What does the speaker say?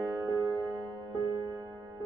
(no speech)